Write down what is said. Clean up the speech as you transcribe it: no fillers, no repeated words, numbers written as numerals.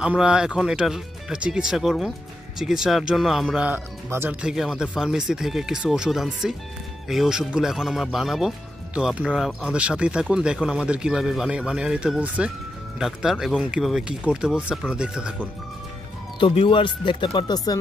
আমরা এখন এটার একটা চিকিৎসা করব। চিকিৎসার জন্য আমরা বাজার থেকে, আমাদের ফার্মেসি থেকে কিছু ওষুধ আনছি। এই ওষুধগুলো এখন আমরা বানাবো। তো আপনারা আমাদের সাথেই থাকুন, দেখুন আমাদের কিভাবে বানিয়ে নিতে বলছে ডাক্তার এবং কিভাবে কি করতে বলছে, আপনারা দেখতে থাকুন। তো ভিউয়ার্স দেখতে পারতেছেন।